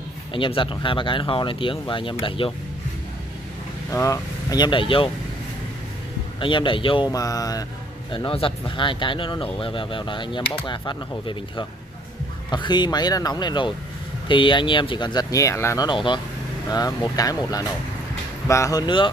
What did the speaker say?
Anh em giật khoảng hai ba cái nó ho lên tiếng và anh em đẩy vô. Đó, anh em đẩy vô. Anh em đẩy vô mà nó giật vào hai cái nữa nó nổ vèo vèo vèo là anh em bóp ga phát nó hồi về bình thường. Và khi máy đã nóng lên rồi thì anh em chỉ cần giật nhẹ là nó nổ thôi. Đó, một cái một là nổ. Và hơn nữa.